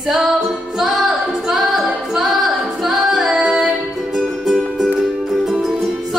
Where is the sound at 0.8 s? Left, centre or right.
Centre.